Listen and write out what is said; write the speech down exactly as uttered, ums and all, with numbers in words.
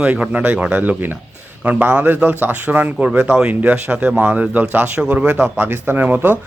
এই ঘটনাটাই ঘটাইলো কিনা। কারণ বাংলাদেশ দল চারশো রান করবে তাও ইন্ডিয়ার সাথে, বাংলাদেশ দল চারশো করবে তাও পাকিস্তানের মতো।